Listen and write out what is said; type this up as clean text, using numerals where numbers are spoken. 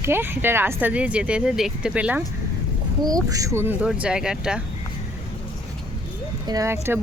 এটা রাস্তা দিয়ে যেতে যেতে দেখতে পেলাম, খুব সুন্দর জায়গাটা। এরকম একটা।